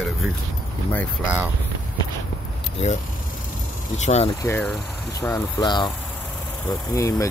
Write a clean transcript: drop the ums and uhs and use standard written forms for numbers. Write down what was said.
Better view. He may fly off. Yep. He trying to carry. He trying to fly off. But he ain't making.